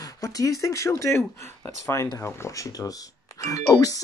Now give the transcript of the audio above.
What do you think she'll do? Let's find out what she does. Oh,